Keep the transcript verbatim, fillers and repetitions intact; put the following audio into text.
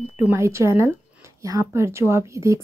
To my channel. यहाँ पर जो आप ये देख।